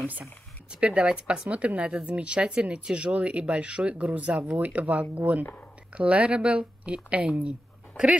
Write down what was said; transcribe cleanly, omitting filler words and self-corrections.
Теперь давайте посмотрим на этот замечательный, тяжелый и большой грузовой вагон. Кларабел и Энни. Крыша.